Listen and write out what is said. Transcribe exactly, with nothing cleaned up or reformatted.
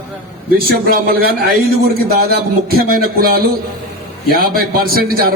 విశ్వబ్రాహ్మణులు కానీ ఐదుగురికి దాదాపు ముఖ్యమైన కులాలు యాభై పర్సెంట్ నుంచి.